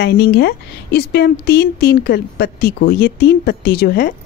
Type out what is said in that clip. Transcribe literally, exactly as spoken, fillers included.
Lining है, इस पे हम तीन तीन पत्ती को, ये तीन पत्ती जो है।